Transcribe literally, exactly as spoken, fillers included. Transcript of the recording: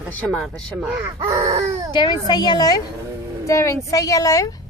Şımardı, şımardı. Darren, say yellow. Darren, say yellow.